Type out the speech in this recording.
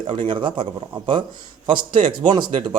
அப்படிங்கிறத பார்க்க போகிறோம். அப்போ ஃபஸ்ட்டு எக்ஸ்போனஸ் டேட்டு.